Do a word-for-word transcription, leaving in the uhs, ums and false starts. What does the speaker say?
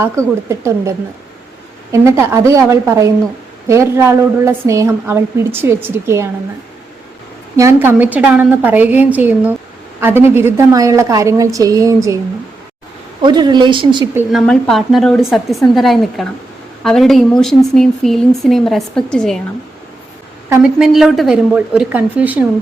വാക്ക് കൊടുത്തിട്ടുണ്ടെന്ന്. എന്നിട്ട് അതേ അവൾ പറയുന്നു, വേറൊരാളോടുള്ള സ്നേഹം അവൾ പിടിച്ചു വെച്ചിരിക്കുകയാണെന്ന്. ഞാൻ കമ്മിറ്റഡ് ആണെന്ന് പറയുകയും ചെയ്യുന്നു, അതിന് വിരുദ്ധമായുള്ള കാര്യങ്ങൾ ചെയ്യുകയും ചെയ്യുന്നു. ഒരു റിലേഷൻഷിപ്പിൽ നമ്മൾ പാർട്ട്ണറോട് സത്യസന്ധരായി നിൽക്കണം. അവരുടെ ഇമോഷൻസിനെയും ഫീലിങ്സിനെയും റെസ്പെക്റ്റ് ചെയ്യണം. കമ്മിറ്റ്മെൻറ്റിലോട്ട് വരുമ്പോൾ ഒരു കൺഫ്യൂഷൻ.